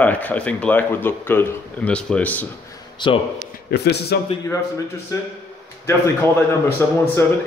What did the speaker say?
I think black would look good in this place. So if this is something you have some interest in, definitely call that number, 717.